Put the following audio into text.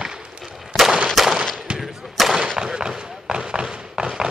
There's.